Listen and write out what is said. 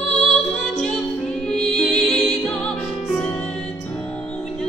Leva-te a vida, se tu.